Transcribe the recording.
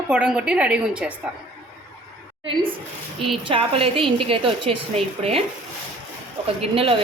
పొడం కొట్టి రెడీగా ఉంచేస్తా. ఫ్రెండ్స్, ఈ చేపలు అయితే ఇంటికైతే వచ్చేసినాయి. ఇప్పుడే ఒక గిన్నెలో.